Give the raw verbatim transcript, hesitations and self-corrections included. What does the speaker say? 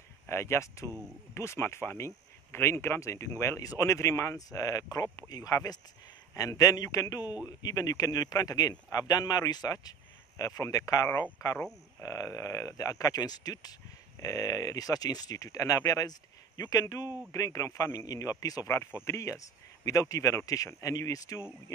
Uh, just to do smart farming. Green grams are doing well. It's only three months uh, crop you harvest, and then you can do even you can replant again. I've done my research uh, from the Caro, Caro, uh, the Agricultural Institute, uh, Research Institute, and I've realized you can do green gram farming in your piece of land for three years without even rotation, and you still.